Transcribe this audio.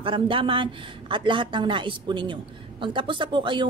Karamdaman at lahat ng nais po ninyo. Pagtapos na po kayo